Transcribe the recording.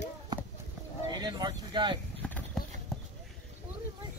Aiden, mark your guy.